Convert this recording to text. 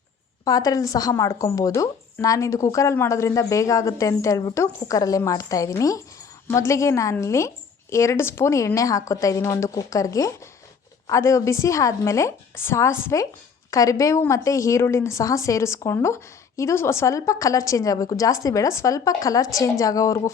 ಪಾತ್ರೆಯಲ್ಲಿ ಸಹ ಮಾಡ್ಕೊಬೋದು. ನಾನಿದು ಕುಕ್ಕರಲ್ಲಿ ಮಾಡೋದ್ರಿಂದ ಬೇಗ ಆಗುತ್ತೆ ಅಂತ ಹೇಳ್ಬಿಟ್ಟು ಕುಕ್ಕರಲ್ಲೇ ಮಾಡ್ತಾಯಿದ್ದೀನಿ. ಮೊದಲಿಗೆ ನಾನಿಲ್ಲಿ 2 ಸ್ಪೂನ್ ಎಣ್ಣೆ ಹಾಕ್ಕೋತಾ ಇದ್ದೀನಿ ಒಂದು ಕುಕ್ಕರ್ಗೆ. ಅದು ಬಿಸಿ ಆದಮೇಲೆ ಸಾಸಿವೆ, ಕರಿಬೇವು ಮತ್ತು ಈರುಳ್ಳಿನ ಸಹ ಸೇರಿಸ್ಕೊಂಡು ಇದು ಸ್ವಲ್ಪ ಕಲರ್ ಚೇಂಜ್ ಆಗಬೇಕು, ಜಾಸ್ತಿ ಬೇಡ, ಸ್ವಲ್ಪ ಕಲರ್ ಚೇಂಜ್ ಆಗೋವರೆಗೂ.